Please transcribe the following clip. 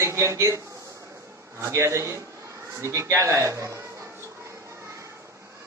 देखिए अंकित, आगे आ जाइए, देखिए क्या गायब है।